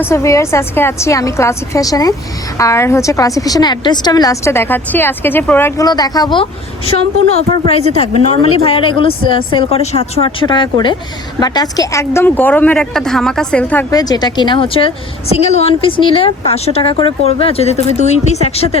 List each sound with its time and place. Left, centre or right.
0.0 s a woman's voice: centre